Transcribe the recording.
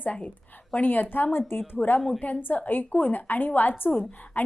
आहेत, पण यथामती थोरा मोठ्यांचं ऐकून आणि वाचून आणि.